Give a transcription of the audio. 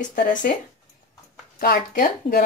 इस तरह से काट कर।